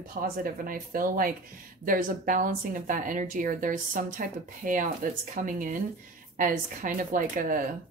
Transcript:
Positive, and I feel like there's a balancing of that energy, or there's some type of payout that's coming in as kind of like a